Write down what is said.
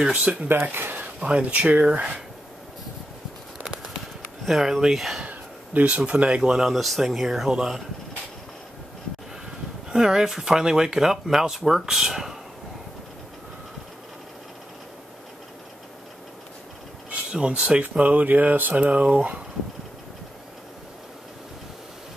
You're sitting back behind the chair. All right, let me do some finagling on this thing here. Hold on. All right, if you're finally waking up, mouse works. Still in safe mode, yes, I know.